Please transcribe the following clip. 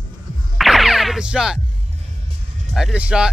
Yeah, I did the shot. I did the shot.